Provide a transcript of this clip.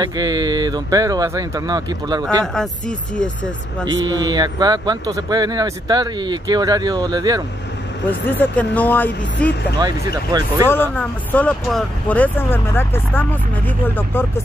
Que don Pedro va a estar internado aquí por largo tiempo. Sí, es. ¿Y a cuánto se puede venir a visitar y qué horario le dieron? Pues dice que no hay visita. No hay visita por el COVID. Solo por esa enfermedad que estamos, me dijo el doctor que